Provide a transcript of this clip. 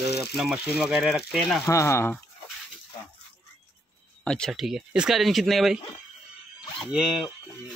जो अपना मशीन वगैरह रखते हैं ना। हाँ। इसका। अच्छा, ठीक है। इसका रेंज कितने है भाई? ये।